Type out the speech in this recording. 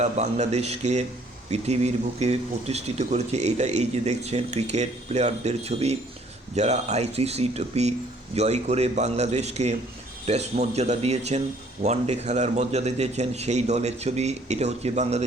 বাংলাদেশকে পৃথিবীর বুকে প্রতিষ্ঠিত করেছে। এটা এই যে দেখছেন ক্রিকেট প্লেয়ারদের ছবি, যারা আইসিসি ট্রফি জয় করে বাংলাদেশকে টেস্ট মর্যাদা দিয়েছেন, ওয়ানডে খেলার মর্যাদা দিয়েছেন, সেই দলের ছবি। এটা হচ্ছে বাংলাদেশ।